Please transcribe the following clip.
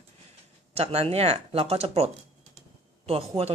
จากนั้นเนี่ยเราก็จะปลด ตัวขั้วตรง